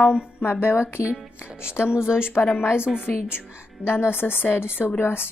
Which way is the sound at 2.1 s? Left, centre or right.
Left.